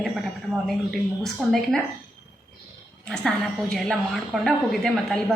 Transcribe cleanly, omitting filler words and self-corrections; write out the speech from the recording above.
ಪಟ ಪಟ morning routine ಮುಗಿಸ್ಕೊಂಡಾಕಿನ ಸ್ನಾನ ಪೂಜೆ ಎಲ್ಲ ಮಾಡ್ಕೊಂಡು ಹೋಗಿದ್ದೆ. ಮತ್ತು ಅಲ್ಲಿ.